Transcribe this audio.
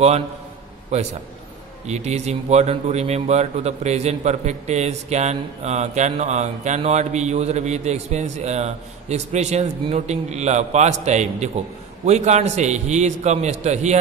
Gone, वैसा। It is important to remember to the present perfect tense cannot be used with expressions denoting past time. देखो, we can't say he is come yesterday, he.